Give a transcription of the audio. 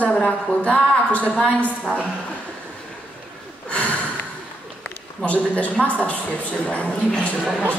Zabrakło, tak, proszę Państwa. Może by też masaż się przydał, nie wiem, czy to można.